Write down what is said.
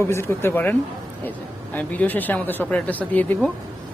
Visit করতে পারেন। এই যে আমি ভিডিও শেষে আমাদের শপের অ্যাড্রেসটা দিয়ে দিব।